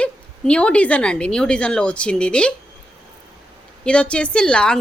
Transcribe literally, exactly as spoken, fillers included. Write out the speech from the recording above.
New design అండి, new డిజైన్లో వచ్చింది ఇది. ఇది వచ్చేసి లాంగ్.